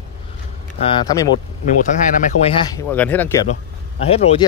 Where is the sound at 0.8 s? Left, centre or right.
Centre.